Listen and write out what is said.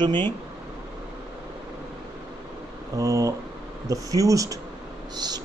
The fused.